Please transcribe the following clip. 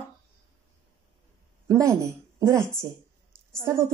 Bene, grazie. Stavo